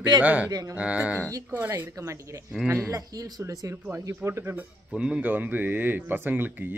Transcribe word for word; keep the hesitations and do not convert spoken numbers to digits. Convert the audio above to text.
தெரியுது, எங்க முத்துக்கு ஈக்குவலா இருக்க மாட்டேங்கிறேன். நல்லா ஹீல்ஸ் உள்ள செருப்பு வாங்கி போட்டுக்கணும். பொண்ணுங்க வந்து பசங்களுக்கு.